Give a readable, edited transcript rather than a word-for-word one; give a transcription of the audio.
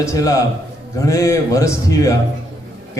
છેલ્લા ઘણે વર્ષ થી વ્યા.